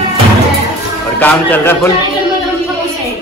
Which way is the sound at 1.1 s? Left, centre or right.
Centre.